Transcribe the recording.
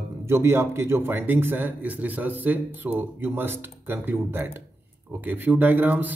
जो भी आपके जो फाइंडिंग्स हैं इस रिसर्च से, so you must conclude that. Okay, few diagrams.